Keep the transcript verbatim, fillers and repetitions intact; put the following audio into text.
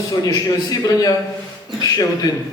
Сьогоднішнього зібрання ще один.